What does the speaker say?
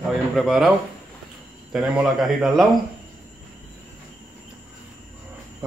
Está bien preparado. Tenemos la cajita al lado.